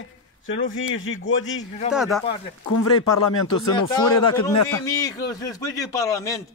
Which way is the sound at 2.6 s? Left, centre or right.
Left.